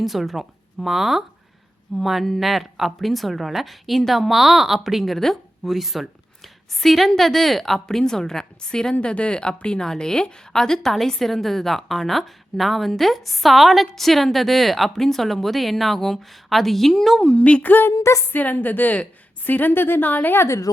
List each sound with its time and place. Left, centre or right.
0.0 s a woman's voice: centre
5.1 s speech: centre
5.6 s a woman's voice: centre
8.0 s a woman's voice: centre
9.0 s speech: left
9.8 s a woman's voice: centre
11.2 s a woman's voice: centre
17.3 s a sound: left
17.6 s a sound: left
18.3 s a woman's voice: left